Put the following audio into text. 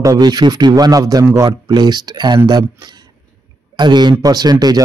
Of which 51 of them got placed, and the again percentage.